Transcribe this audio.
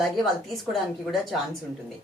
అలాగే వాళ్ళు తీసుకోవడానికి కూడా ఛాన్స్ ఉంటుంది.